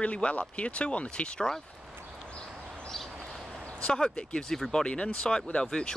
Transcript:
Really well up here too on the test drive. So I hope that gives everybody an insight with our virtual